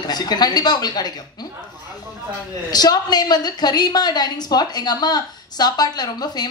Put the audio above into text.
கண்டிப்பா உங்களுக்கு கிடைக்கும். ஷாப் நேம் வந்து கரீமா டைனிங் ஸ்பாட். எங்க அம்மா சாப்பாட்டுல ரொம்ப ஃபேமஸ்.